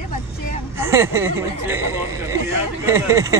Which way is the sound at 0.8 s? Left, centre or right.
Centre.